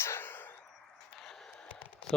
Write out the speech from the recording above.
So.